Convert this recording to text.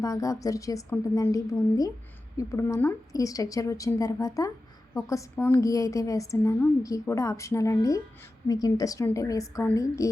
బాగా అబ్జర్వ్ చేసుకుంటుందండి బూందీ. ఇప్పుడు మనం ఈ స్ట్రక్చర్ వచ్చిన తర్వాత ఒక స్పూన్ గీ అయితే వేస్తున్నాను. గీ కూడా ఆప్షనల్ అండి, మీకు ఇంట్రెస్ట్ ఉంటే వేసుకోండి. గీ.